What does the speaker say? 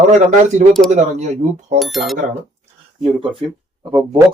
അവരുടെ 2021 ഇറങ്ങിയ യൂപ്പ് ഹോം ഫ്ലാങ്കർ ആണ് ഈ ഒരു പെർഫ്യൂം. അപ്പോൾ ബോക്സ്